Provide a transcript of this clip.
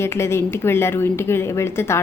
తీయట్లేదు, ఇంటికి వెళ్ళారు, ఇంటికి వెళితే.